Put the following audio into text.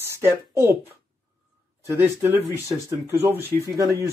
Step up to this delivery system, because obviously if you're going to use